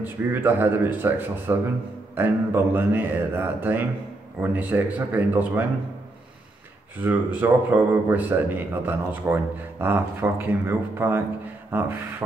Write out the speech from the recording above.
We would have had about 6 or 7 in Barlinnie at that time on the sex offenders wing. So it was all probably sitting eating their dinners going, that fucking wolf pack, that